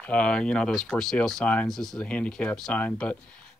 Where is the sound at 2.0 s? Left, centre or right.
Centre.